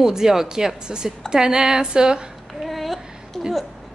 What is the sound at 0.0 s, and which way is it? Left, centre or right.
A woman's voice, centre.